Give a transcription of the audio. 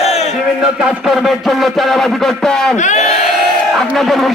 বিভিন্ন কাজকর্মের জন্য চাঁদাবাজি করতেন। আপনাদের।